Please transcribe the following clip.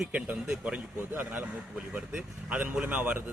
Lubricant வந்து குறைஞ்சி போகுது. அதனால மூட்டு வலி வருது. அதன் மூலமா வருது.